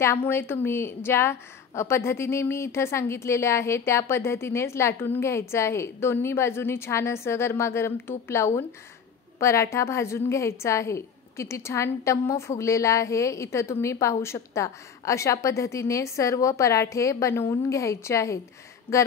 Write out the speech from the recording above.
त्यामुळे तुम्ही ज्या पद्धतीने मी इथं सांगितलेले आहे त्या पद्धतीनेच लाटून घ्यायचं आहे. दोन्ही बाजूनी छान असं गरमागरम तूप लावून पराठा भाजून घ्यायचा आहे. किती छान टम्म फुगलेला आहे इथं तुम्ही पाहू शकता. अशा पद्धतीने सर्व पराठे बनवून घ्यायचे आहेत.